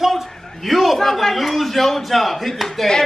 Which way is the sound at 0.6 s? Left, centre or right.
Centre.